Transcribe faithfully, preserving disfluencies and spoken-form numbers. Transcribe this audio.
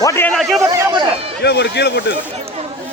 ஓட்டு கீழே போட்டு, கீழே போட்டு. கீழே போட்டு, கீழே போட்டு.